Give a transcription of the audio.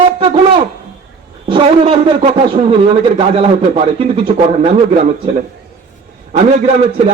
কোনো শহরের বাবুদের কথা শুনিনি, অনেকের গা জ্বালা হতে পারে, কিন্তু কিছু করার না। আমিও গ্রামের ছেলে, আমিও গ্রামের ছেলে।